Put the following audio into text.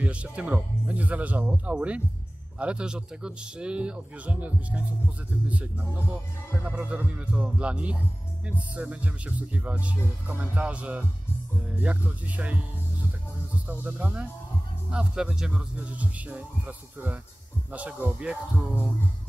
Jeszcze w tym roku. Będzie zależało od aury, ale też od tego, czy odbierzemy od mieszkańców pozytywny sygnał. No bo tak naprawdę robimy to dla nich, więc będziemy się wsłuchiwać w komentarze, jak to dzisiaj, że tak powiem, zostało odebrane. A w tle będziemy rozwijać oczywiście infrastrukturę naszego obiektu.